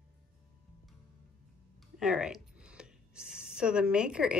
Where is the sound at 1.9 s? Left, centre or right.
Centre.